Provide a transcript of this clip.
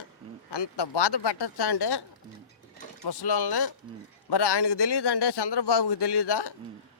అంత బాధ పెట్టచ్చా అండి ముసలోళ్ళని? మరి ఆయనకు తెలియదండి, చంద్రబాబుకి తెలియదా?